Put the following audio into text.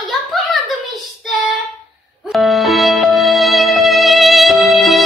Yapamadım işte.